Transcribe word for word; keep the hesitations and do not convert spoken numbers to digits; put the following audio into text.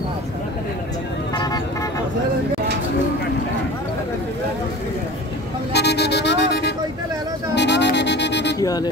کی حال ہے؟